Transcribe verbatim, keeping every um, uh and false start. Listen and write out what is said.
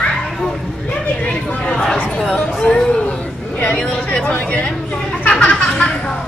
That was cool. Yeah, any little kids wanna get in?